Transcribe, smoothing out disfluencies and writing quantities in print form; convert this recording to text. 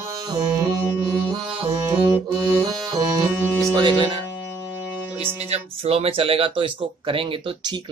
इसको देख लेना। तो इसमें जब फ्लो में चलेगा तो इसको करेंगे तो ठीक।